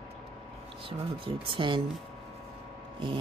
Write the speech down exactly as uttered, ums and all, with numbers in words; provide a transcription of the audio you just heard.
So I'll do ten.